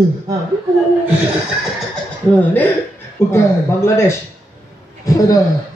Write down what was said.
Ha. Ha, ni? Bukan. Ha, Bangladesh. Ada.